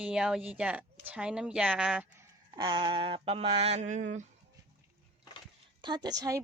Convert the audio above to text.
ยวยีจะใช้น้ำยา ประมาณ ถ้าจะใช้